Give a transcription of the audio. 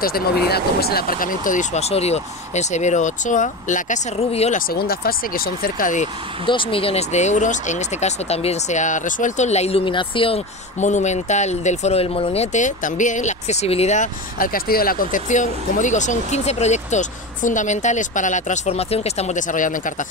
De movilidad, como es el aparcamiento disuasorio en Severo Ochoa, la Casa Rubio, la segunda fase, que son cerca de 2 millones de euros, en este caso también se ha resuelto, la iluminación monumental del Foro del Molinete, también la accesibilidad al Castillo de la Concepción. Como digo, son 15 proyectos fundamentales para la transformación que estamos desarrollando en Cartagena.